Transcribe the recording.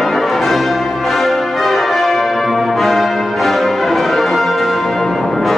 (no speech)